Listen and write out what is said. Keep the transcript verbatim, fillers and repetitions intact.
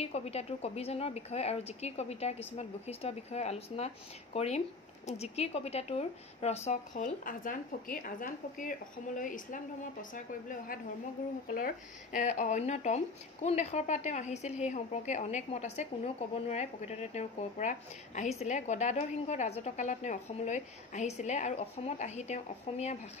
কবিতাটোৰ কবিজনৰ বিষয়ে আৰু জিকিৰ কবিতাৰ কিছুমান বৈশিষ্ট্যৰ বিষয়ে আলোচনা কৰিম। জিকিৰ কবিতাটোৰ ৰচক হ'ল আজান ফকীৰ। আজান ফকীৰ অসমলৈ ইছলাম ধৰ্মৰ প্ৰচাৰ কৰিবলৈ অহা ধৰ্মগুৰুসকলৰ অন্যতম। কোন দেশৰ পৰা তেওঁ আহিছিল সেই সম্পৰ্কে অনেক মত আছে, কোনেও ক'ব নোৱাৰে প্ৰকৃততে তেওঁ ক'ৰ পৰা আহিছিলে। গদাধৰ সিংহৰ ৰাজত্বকালত তেওঁ অসমলৈ আহিছিলে আৰু অসমত আহি তেওঁ অসমীয়া ভাষা।